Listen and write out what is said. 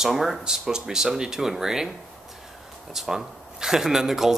Summer, it's supposed to be 72 and raining. That's fun. And then the cold.